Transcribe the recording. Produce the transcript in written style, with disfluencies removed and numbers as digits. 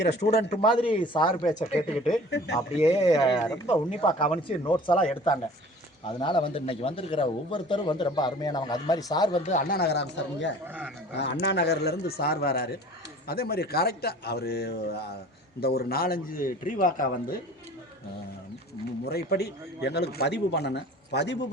Student மாதிரி sir பேச்சை கேட்டுக்கிட்டு அப்படியே ரொம்ப உன்னிப்பாக கவனித்து நோட்ஸ் எல்லாம் எடுத்தாங்க. அதனால வந்து இன்னைக்கு வந்திருக்கிற ஒவ்வொருத்தரும் வந்து ரொம்ப அருமையானவங்க. அது மாதிரி சார் வந்து அண்ணா நகராங்க சார். நீங்கள் அண்ணா நகர்லேருந்து சார் வராரு. அதே மாதிரி கரெக்டாக அவர் இந்த ஒரு 4-5 ட்ரீ வாக்கா வந்து முறைப்படி எங்களுக்கு பதிவு பண்ணணும். பதிவு.